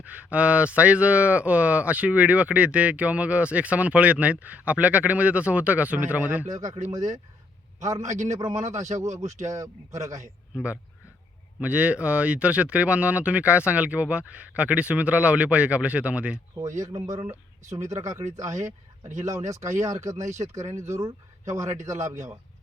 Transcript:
Size अशी वेडीवाकडी येते किंवा मग एक समान फळं येत नाहीत. आपल्या काकडीमध्ये तसं होतं का सुमित्रामध्ये? नाही, आपल्या काकडीमध्ये फार नागिन्य प्रमाणात अशा गोष्टी फरक आहे. बरं, म्हणजे इतर शेतकरी बांधवांना तुम्ही काय सांगाल की बाबा काकडी सुमित्रा लावली पाहिजे का आपल्या शेतामध्ये? हो, एक नंबर सुमित्रा काकडीच आहे आणि ही लावण्यास काही हरकत नाही. शेतकऱ्यांनी जरूर ह्या व्हरायटीचा लाभ घ्यावा.